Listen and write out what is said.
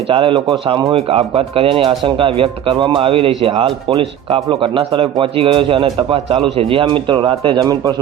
ચારે લોકો સામૂહિક આપઘાત કર્યાની આશંકા વ્યક્ત કરવામાં આવી રહી છે. હાલ પોલીસ કાફલો ઘટના સ્થળે પહોંચી ગયો છે અને તપાસ ચાલુ છે. જી હા મિત્રો, રાતે જમીન પર.